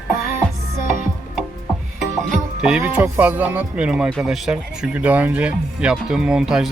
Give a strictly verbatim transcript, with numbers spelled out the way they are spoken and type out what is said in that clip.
Teybi çok fazla anlatmıyorum arkadaşlar. Çünkü daha önce yaptığım montajda